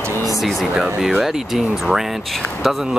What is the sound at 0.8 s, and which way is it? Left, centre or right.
Speech, centre.